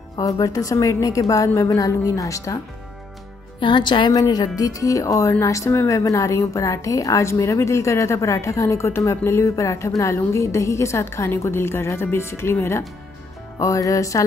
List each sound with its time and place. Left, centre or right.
0.2 s a woman's voice: left
3.5 s a woman's voice: left
4.1 s a woman's voice: left
13.6 s a woman's voice: left